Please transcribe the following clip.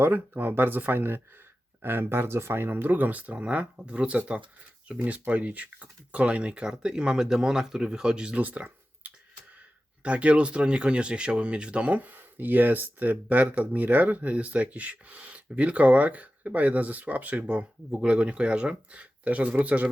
To ma bardzo fajną drugą stronę. Odwrócę to, żeby nie spoilić kolejnej karty. I mamy demona, który wychodzi z lustra. Takie lustro niekoniecznie chciałbym mieć w domu. Jest Bert Admirer, jest to jakiś wilkołak, chyba jeden ze słabszych, bo w ogóle go nie kojarzę. Też odwrócę, żeby